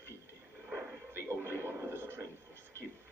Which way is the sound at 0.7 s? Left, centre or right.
Right.